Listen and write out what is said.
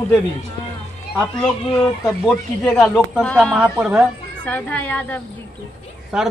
देवी। आप लोग तब वोट कीजिएगा, लोकतंत्र का महापर्व है। श्रद्धा यादव जी को।